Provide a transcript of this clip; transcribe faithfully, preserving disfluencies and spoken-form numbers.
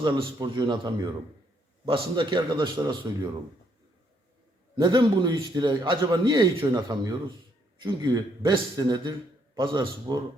Pazarlı sporcu oynatamıyorum. Basındaki arkadaşlara söylüyorum. Neden bunu hiç dile, acaba niye hiç oynatamıyoruz? Çünkü beş senedir Pazarspor.